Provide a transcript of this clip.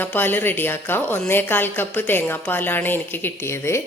പാൽ റെഡിയാക്കാം. 1.25 കപ്പ് തേങ്ങാപ്പാലാണ് എനിക്ക് കിട്ടിയത്.